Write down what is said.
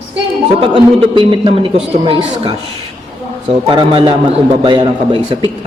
So pag ang mode of payment naman ni customer is cash, so para malaman kung babayaran ka ba sa pick